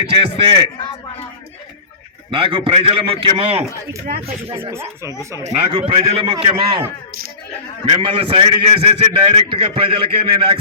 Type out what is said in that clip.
చేస్తే నాకు ప్రజలు ముఖ్యము, నాకు ప్రజలు ముఖ్యము. మిమ్మల్ని సైడ్ చేసేసి డైరెక్ట్ గా ప్రజలకే నేను.